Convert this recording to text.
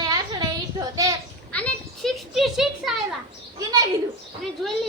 આઠડે 78. અને 66 આવ્યા. કિને કીધું? મેં જોઈ.